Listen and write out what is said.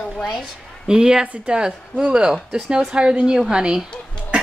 Yes, it does. Lulu, the snow's higher than you, honey.